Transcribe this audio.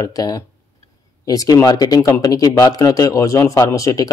करते हैं। इसकी मार्केटिंग कंपनी की बात करें तो ओजोन फार्मास्यूटिकल।